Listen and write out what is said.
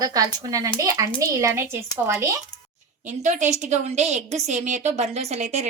కాల్చుకున్నానండి. అన్నీ ఇలానే చేసుకోవాలి. ఎంతో టేస్టీగా ఉండే ఎగ్ సేమియాతో బందోసలు అయితే.